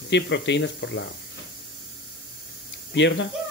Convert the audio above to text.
Tiene proteínas por la pierna.